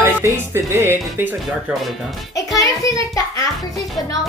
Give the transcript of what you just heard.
I tasted it. It tastes like dark chocolate, huh? It kind of tastes like the aftertaste, but not.